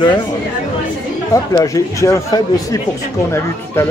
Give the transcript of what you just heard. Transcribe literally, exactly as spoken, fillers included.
Hop là, j'ai un faible aussi pour ce qu'on a vu tout à l'heure.